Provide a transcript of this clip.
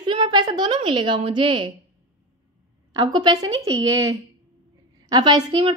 Ice cream और पैसा दोनों मिलेगा मुझे। आपको पैसे नहीं चाहिए? आप आइसक्रीम और।